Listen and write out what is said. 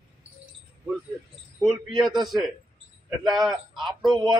ફૂલ પિયત હશે. એટલે આપણું.